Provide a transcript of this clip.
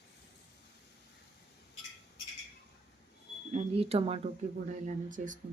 And ఈ టమాటోకి కూడా ఇలానే చేసుకుంటాను.